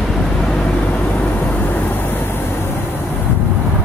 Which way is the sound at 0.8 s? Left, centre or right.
Left.